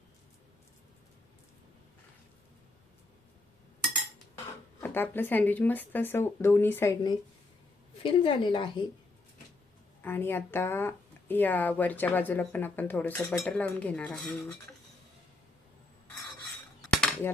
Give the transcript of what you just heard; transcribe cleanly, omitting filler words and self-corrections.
आता आपलं सँडविच मस्त असं दोन्ही साईडने फिल झालेलं आहे. आणि आता या वरच्या बाजूला पण आपण थोडंसं बटर लावून घेणार आहे.